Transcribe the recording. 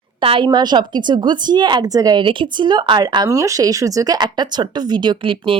তাই মা সবকিছু গুছিয়ে এক জায়গায় রেখেছিল, আর আমিও সেই সুযোগে একটা ছোট্ট ভিডিও ক্লিপ নিয়ে।